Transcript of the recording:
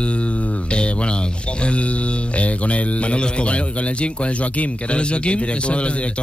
Bueno, con el Manolo Escobar. Con el Joaquim, que era Con el Joaquim, director, uno de los directores.